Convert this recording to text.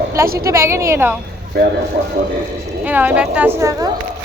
প্লাস্টিকটা ব্যাগে নিয়ে নাও। এ নাও, এই ব্যাগটা আছে দেখো।